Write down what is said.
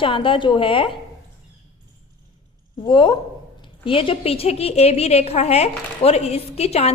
चांदा जो है वो ये जो पीछे की AB रेखा है और इसकी।